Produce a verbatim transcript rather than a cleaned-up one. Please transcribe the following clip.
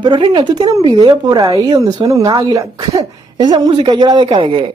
Pero Reynald, tú tienes un video por ahí donde suena un águila. Esa música yo la descargué.